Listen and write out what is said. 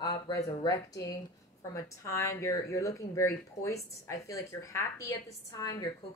Up, resurrecting from a time. You're looking very poised. I feel like you're happy at this time. You're